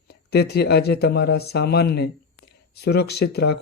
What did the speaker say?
તેથી આજે તમારા સામાનને સુરક્ષિત રાખો.